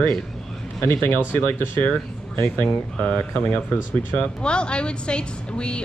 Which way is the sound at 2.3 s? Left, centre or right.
Left.